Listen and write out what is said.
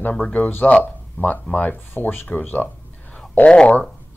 Number goes up, my force goes up. Or